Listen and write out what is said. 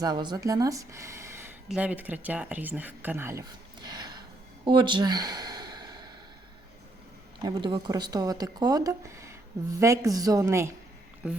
Залоза для нас, для відкриття різних каналів. Отже, я буду використовувати код VEXONE.